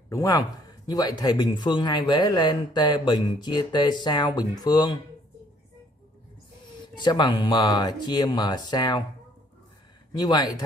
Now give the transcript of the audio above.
Đúng không? Như vậy thầy bình phương hai vế lên, T bình chia T sao bình phương sẽ bằng M chia M sao. Như vậy.